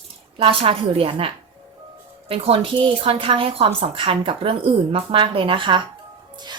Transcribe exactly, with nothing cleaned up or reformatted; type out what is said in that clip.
ราชาถือเหรียญอะ เป็นคนที่ค่อนข้างให้ความสำคัญกับเรื่องอื่นมากๆเลยนะคะ